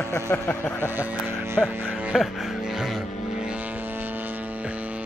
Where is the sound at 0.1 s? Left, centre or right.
Left.